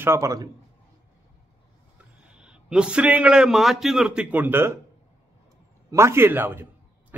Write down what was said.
ഷാ പറഞ്ഞു. മുസ്ലിങ്ങളെ മാറ്റി നിർത്തിക്കൊണ്ട് ബാക്കി എല്ലാവരും.